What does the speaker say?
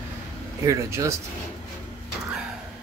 Here to adjust.